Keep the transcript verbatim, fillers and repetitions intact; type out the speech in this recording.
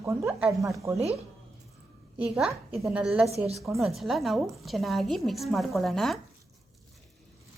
ಕೊಂಡು ಆ್ಯಡ್ ಮಾಡ್ಕೊಳ್ಳಿ. ಈಗ ಇದನ್ನೆಲ್ಲ ಸೇರಿಸ್ಕೊಂಡು ಒಂದ್ಸಲ ನಾವು ಚೆನ್ನಾಗಿ ಮಿಕ್ಸ್ ಮಾಡ್ಕೊಳ್ಳೋಣ.